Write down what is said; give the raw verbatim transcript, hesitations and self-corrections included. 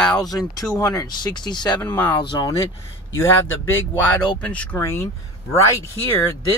thousand two hundred sixty-seven miles on it. You have the big wide open screen right here. This